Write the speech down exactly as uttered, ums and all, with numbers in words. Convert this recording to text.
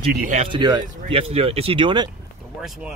Dude, you have to do it. You have to do it. Is he doing it? The worst one.